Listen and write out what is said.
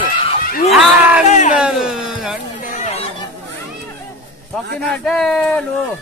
सकिन लु।